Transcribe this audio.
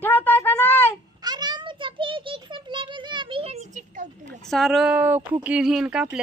ठेवताय का नाही? सारं खुकी हिन कापल्या.